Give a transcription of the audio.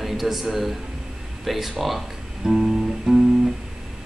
He does the bass walk.